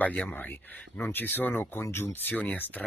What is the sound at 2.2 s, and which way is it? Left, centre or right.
Speech, left.